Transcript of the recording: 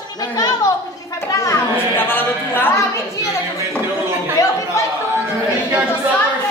Juninho meteu louco, Juninho foi pra lá. Você tava lá do outro lado. Ah, mentira, Juninho. Eu vi foi tudo, filho. Eu só.